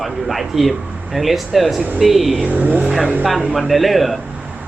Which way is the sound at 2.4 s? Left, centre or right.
Right.